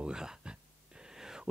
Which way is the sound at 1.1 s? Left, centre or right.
Centre.